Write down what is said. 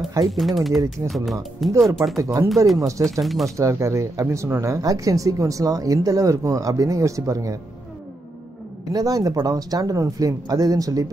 Hype இன்னும் கொஞ்சம் ஏறிச்சுன்னு சொல்லலாம். இந்த ஒரு படத்துக்கும் அன்பறிவு மாஸ்டர் ஸ்டண்ட் மாஸ்டரா இருக்காரு அப்படின்னு சொன்னோன்னே ஆக்ஷன் சீக்வன்ஸ்லாம் எந்த அளவு இருக்கும் அப்படின்னு யோசிச்சு பாருங்க. என்னதான் இந்த படம் standard one film அது இதுன்னு சொல்லி.